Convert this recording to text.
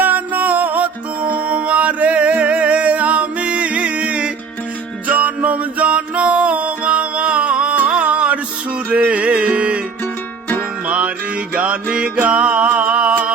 তোমারে আমি জনম জনম আমার সুরে তোমারি গানে।